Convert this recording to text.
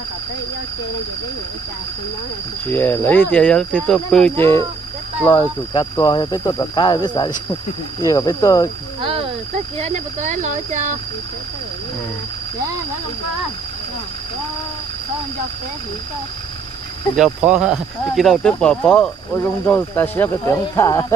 Chị lấy tiền thì tôi bự chị lo chủ cá to hay biết tôi cá biết sao giờ biết tôi. Tất cả này bữa tôi lo cho. Nè, nó không có. Có cho bé thì có. Giờ phó cái đâu tôi bỏ phó, tôi dùng cho ta sẽ cái tiếng thả.